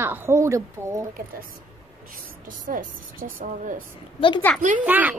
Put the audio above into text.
Not holdable. Look at this. Just this. Just all this. Look at that fat.